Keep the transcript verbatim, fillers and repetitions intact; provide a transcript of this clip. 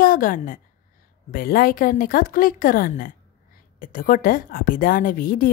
තියාගන්න. Bell icon එකත් click කරන්න. එතකොට අපි දාන වීඩියෝ.